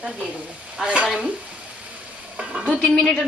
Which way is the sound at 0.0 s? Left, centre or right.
Right.